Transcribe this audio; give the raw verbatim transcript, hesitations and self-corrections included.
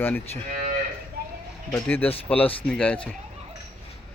લેવાની જ છે. બધી દસ પ્લસની ગાય છે.